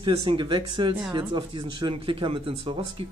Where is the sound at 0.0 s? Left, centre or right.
Right.